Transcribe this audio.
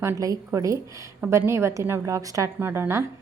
ಒಂದು ಲೈಕ್ ಕೊಡಿ. ಬನ್ನಿ, ಇವತ್ತಿನ ವ್ಲಾಗ್ ಸ್ಟಾರ್ಟ್ ಮಾಡೋಣ.